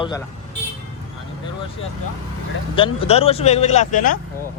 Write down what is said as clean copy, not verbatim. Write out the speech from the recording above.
झाला. आणि दरवर्षी असतो हा इकडे. दरवर्षी वेगवेगळं असते ना? हो.